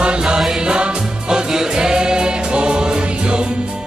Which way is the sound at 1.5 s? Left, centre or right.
Centre.